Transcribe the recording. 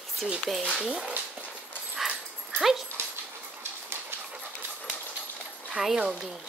Sweet baby. Hi. Hi, Obi.